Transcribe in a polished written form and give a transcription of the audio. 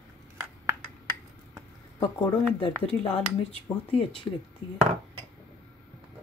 पकौड़ों में दरदरी लाल मिर्च बहुत ही अच्छी लगती है।